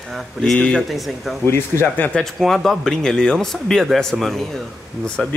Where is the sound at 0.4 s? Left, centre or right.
Centre.